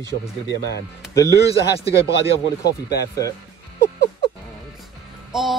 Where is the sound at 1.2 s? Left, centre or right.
Centre.